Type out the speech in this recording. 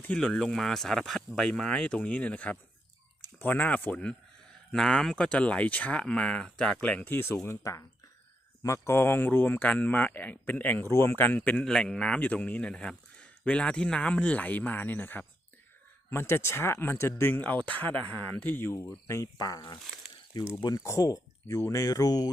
ที่หล่นลงมาสารพัดใบไม้ตรงนี้เนี่ยนะครับ พอหน้าฝน น้ำก็จะไหลชะมาจากแหล่งที่สูงต่างๆ มากองรวมกันมาเป็นแอ่งรวมกันเป็นแหล่งน้ำอยู่ตรงนี้เนี่ยนะครับ เวลาที่น้ำมันไหลมาเนี่ยนะครับ มันจะชะมันจะดึงเอาธาตุอาหารที่อยู่ในป่า อยู่บนโคก อยู่ในรู